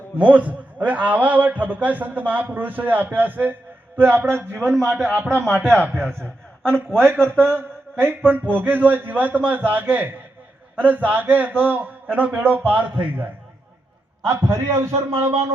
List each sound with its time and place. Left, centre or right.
0.2 s a man's voice: right
4.8 s a man's voice: centre
5.7 s a man's voice: right
7.3 s mantra: right
8.2 s a man's voice: right
14.3 s a man's voice: right